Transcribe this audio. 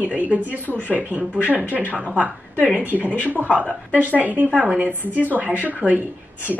你的一个激素水平不是很正常的话，对人体肯定是不好的。但是在一定范围内，雌激素还是可以起。